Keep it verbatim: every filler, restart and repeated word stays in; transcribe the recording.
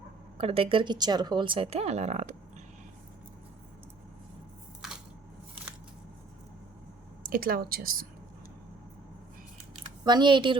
ఇక్కడ దగ్గరికి ఇచ్చారు హోల్స్, అయితే అలా రాదు, ఇట్లా వచ్చేస్తుంది. One eighty.